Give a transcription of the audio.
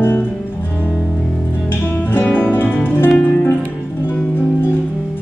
(no speech)